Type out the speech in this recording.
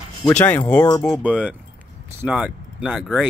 Which ain't horrible, but it's not great.